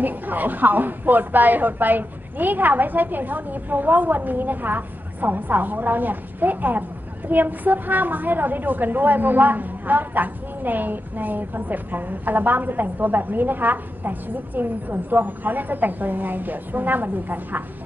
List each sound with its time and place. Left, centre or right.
0.0 s a woman's voice: right